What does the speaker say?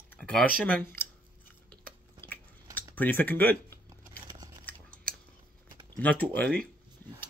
I gotta say, man, pretty freaking good. Not too oily.